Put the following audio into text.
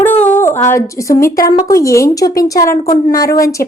ఇప్పుడు సుమిత్రమ్మకు ఏం చూపించాలనుకుంటున్నారు అని.